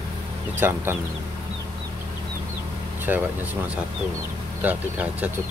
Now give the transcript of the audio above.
Ini jantan, ceweknya cuma satu. Udah tiga aja cukup.